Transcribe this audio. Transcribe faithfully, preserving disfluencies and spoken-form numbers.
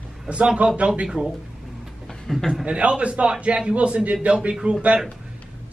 A song called Don't Be Cruel. And Elvis thought Jackie Wilson did Don't Be Cruel better.